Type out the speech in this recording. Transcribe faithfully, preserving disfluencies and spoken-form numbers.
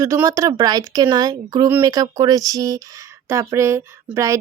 শুধুমাত্র ব্রাইডকে নয়, groom makeup করেছি, তারপরে ব্রাইড।